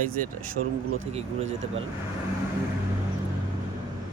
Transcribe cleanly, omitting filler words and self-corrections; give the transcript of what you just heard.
শোরুমগুলো থেকে ঘুরে যেতে পারেন।